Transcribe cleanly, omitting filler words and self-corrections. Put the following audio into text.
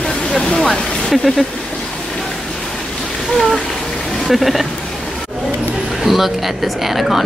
The blue one. Look at this anaconda.